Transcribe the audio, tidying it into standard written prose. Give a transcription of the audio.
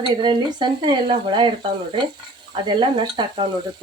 ಇದರಲ್ಲಿ ಸಣ್ಣ ಎಲ್ಲ ಹುಳ ಇರ್ತಾವೆ ನೋಡ್ರಿ, ಅದೆಲ್ಲ ನಷ್ಟ ಆಕ್ಕಾವ ನೋಡ್ರಿ.